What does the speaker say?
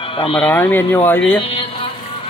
កាមេរ៉ាមានញ័រឲ្យវា។